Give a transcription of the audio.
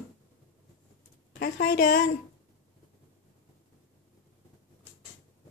ค่อยๆเดิน